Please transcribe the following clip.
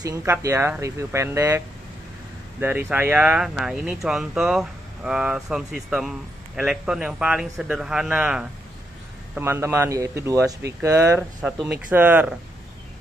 Singkat ya, review pendek dari saya. Nah, ini contoh sound system Electone yang paling sederhana, teman-teman, yaitu dua speaker, satu mixer.